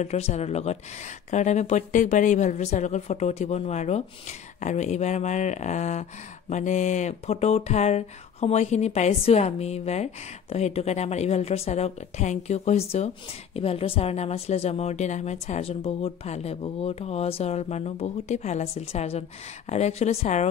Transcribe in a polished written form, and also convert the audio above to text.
ছাৰৰ লগত, কাৰণ আমি প্ৰত্যেকবাৰে ইভালুৱেটৰ ছাৰৰ লগত ফটো উঠিব নোৱাৰোঁ আৰু এইবাৰ আমাৰ মানে ফটো উঠাৰ সময়খিনি পাইছোঁ আমি এইবাৰ। তো সেইটো কাৰণে আমাৰ ইভালুৱেটৰ ছাৰক thank you কৈছোঁ। ইভালুৱেটৰ ছাৰৰ নাম আছিলে জমাৰুদ্দিন আহমেদ। ছাৰজন বহুত ভাল হয়, বহুত সহজ সৰল মানুহ, বহুতেই ভাল আছিল ছাৰজন। আৰু একচুৱেলি ছাৰৰ।